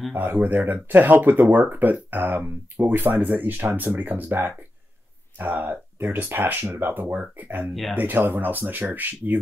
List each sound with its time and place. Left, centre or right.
0.1 s speech: right